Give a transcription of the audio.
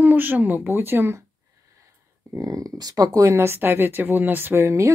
Уже мы будем спокойно ставить его на свое место.